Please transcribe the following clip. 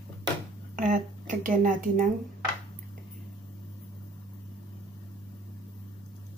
At lagyan natin ng